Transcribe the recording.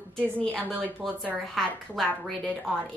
Disney and Lilly Pulitzer had collaborated on a